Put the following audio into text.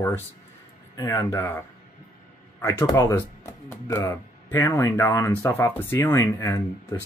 Course, and I took all the paneling down and stuff off the ceiling, and there's